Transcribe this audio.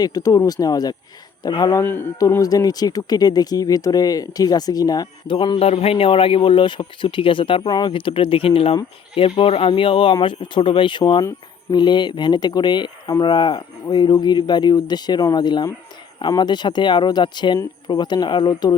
একটু তরমুজ নেওয়া যাক। তাই ভাবলাম তরমুজ দিয়ে নিচ্ছি, একটু কেটে দেখি ভেতরে ঠিক আছে কি না। দোকানদার ভাই নেওয়ার আগে বললো সব কিছু ঠিক আছে। তারপর আমার ভেতরটা দেখে নিলাম। এরপর আমি ও আমার ছোটো ভাই সোহান মিলে ভ্যানেতে করে আমরা ওই রোগীর বাড়ির উদ্দেশ্যে রওনা দিলাম। আমাদের সাথে আরও যাচ্ছেন প্রভাতের আলো।